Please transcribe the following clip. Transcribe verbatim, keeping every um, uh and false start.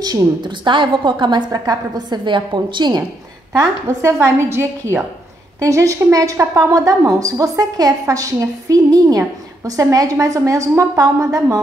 Centímetros, tá? Eu vou colocar mais pra cá pra você ver a pontinha, tá? Você vai medir aqui, ó. Tem gente que mede com a palma da mão. Se você quer faixinha fininha, você mede mais ou menos uma palma da mão.